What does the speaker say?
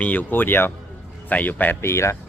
มีอยู่คู่เดียว ใส่อยู่ 8 ปีแล้ว